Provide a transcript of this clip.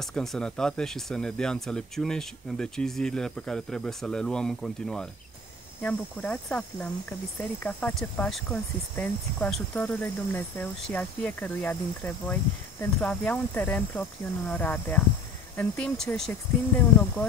În sănătate și să ne dea înțelepciune în deciziile pe care trebuie să le luăm în continuare. Ne-am bucurat să aflăm că biserica face pași consistenți cu ajutorul lui Dumnezeu și al fiecăruia dintre voi pentru a avea un teren propriu în Oradea. În timp ce își extinde un ogor.